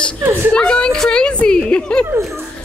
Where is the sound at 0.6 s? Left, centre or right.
Centre.